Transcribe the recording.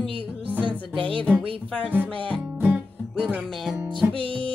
You since the day that we first met. We were meant to be.